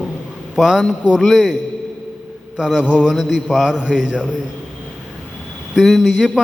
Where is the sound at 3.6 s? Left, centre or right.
Centre.